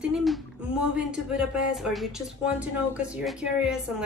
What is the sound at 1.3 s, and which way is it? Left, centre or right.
Speech, centre.